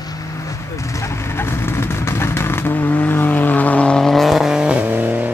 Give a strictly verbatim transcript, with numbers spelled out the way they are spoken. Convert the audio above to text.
(no speech)